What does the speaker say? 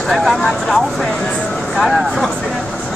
Einfach mal draufhältst, egal wie es wird.